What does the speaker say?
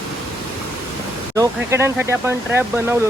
जो खेकड्यांसाठी आपण ट्रॅप बनवलो.